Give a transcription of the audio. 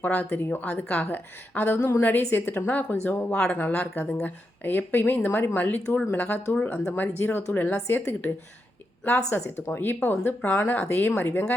சூப்பராக தெரியும். அதுக்காக அதை வந்து முன்னாடியே சேர்த்துட்டோம்னா கொஞ்சம் வாடை நல்லா இருக்காதுங்க. எப்பயுமே இந்த மாதிரி மல்லித்தூள், மிளகாத்தூள், அந்த மாதிரி ஜீரகத்தூள் எல்லாம் சேர்த்துக்கிட்டு லாஸ்ட்டாக சேர்த்துக்குவோம். இப்போ வந்து ப்ரானை அதே மாதிரி வெங்காயம்.